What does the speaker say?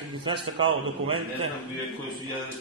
Znaš kao dokumente? Ne znam koji su ja.